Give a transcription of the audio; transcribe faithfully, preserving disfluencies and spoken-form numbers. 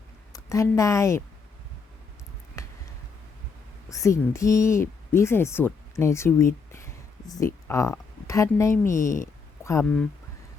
ท่านได้ สิ่งที่วิเศษสุดในชีวิต ท่านได้มีความ